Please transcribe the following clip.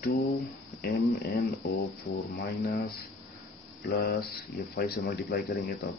2MnO4 minus plus ये 5 से multiply करेंगे तो।